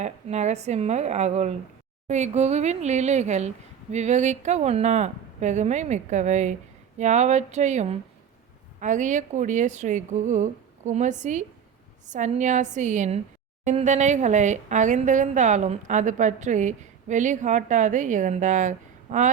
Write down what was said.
நரசிம்மர் அருள். ஸ்ரீ குருவின் லீலைகள் விவரிக்க ஒண்ணா பெருமை மிக்கவை. யாவற்றையும் அறியக்கூடிய ஸ்ரீ குரு குமசி சந்நியாசியின் சிந்தனைகளை அறிந்திருந்தாலும் அது பற்றி வெளிக்காட்டாது இருந்தார்.